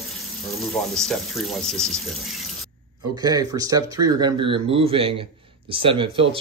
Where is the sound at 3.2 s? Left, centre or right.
Centre.